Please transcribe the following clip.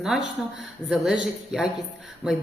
Значно залежить якість майбутнього.